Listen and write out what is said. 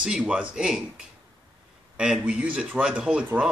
Sea was ink, and we use it to write the Holy Quran.